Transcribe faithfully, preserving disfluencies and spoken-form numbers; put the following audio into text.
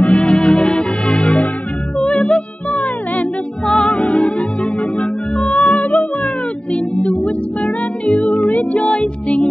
With a smile and a song, all the world seems to whisper a new rejoicing.